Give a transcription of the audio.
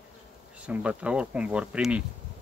Sâmbătă oricum vor primi.